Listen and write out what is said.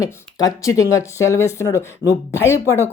ఖచ్చితంగా సెలవిస్తున్నాడు. నువ్వు భయపడకు.